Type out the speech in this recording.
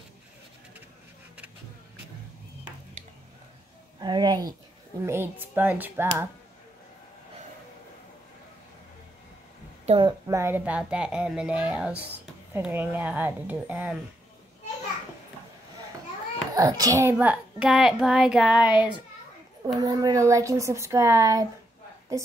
Alright, we made SpongeBob. Don't mind about that M and A. I was figuring out how to do M. Okay, bye guys. Remember to like and subscribe.